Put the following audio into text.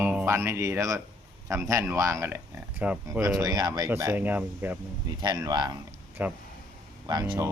ฟันให้ดีแล้วก็ทำแท่นวางกันเลยนะ ครับ ก็สวยงามไปอีก ก็แบบ สวยงามอีกแบบหนึง มีแท่นวาง ครับ วางโชว์